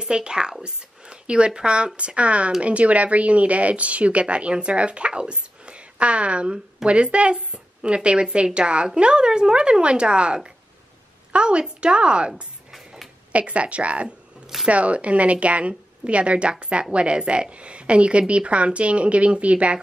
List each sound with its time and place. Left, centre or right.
0.0 s a woman's voice: right